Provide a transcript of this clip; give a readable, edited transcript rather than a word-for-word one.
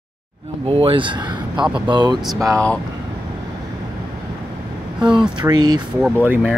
Well, boys, Papa Boat's about 3-4 Bloody Marys.